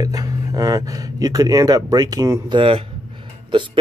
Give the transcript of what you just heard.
You could end up breaking the